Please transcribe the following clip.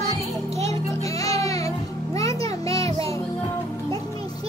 Let me.